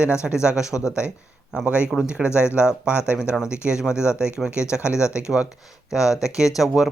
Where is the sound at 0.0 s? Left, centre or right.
Centre.